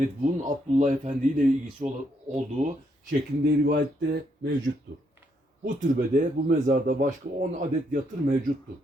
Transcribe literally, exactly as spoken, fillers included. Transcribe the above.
Medfun Abdullah Efendi ile ilgisi olduğu şeklinde rivayette mevcuttur. Bu türbede, bu mezarda başka on adet yatır mevcuttur.